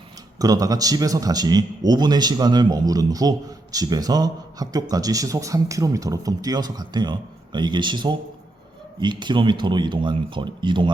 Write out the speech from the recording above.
그러다가 집에서 다시 5분의 시간을 머무른 후 집에서 학교까지 시속 3km로 좀 뛰어서 갔대요. 그러니까 이게 시속 2km로 이동한 거리, 이동한.